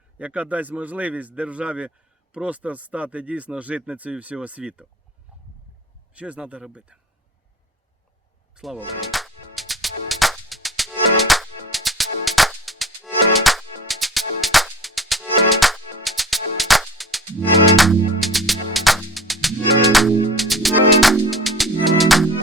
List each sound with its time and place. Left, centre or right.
0.2 s speech: right
6.1 s speech: right
8.6 s music: centre